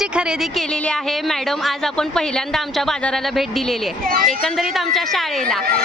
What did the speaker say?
खरेदी केलेली आहे मॅडम. आज आपण पहिल्यांदा आमच्या बाजाराला भेट दिलेली आहे, एकंदरीत आमच्या शाळेला.